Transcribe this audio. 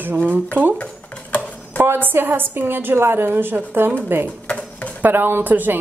Junto. Pode ser raspinha de laranja também. Pronto, gente.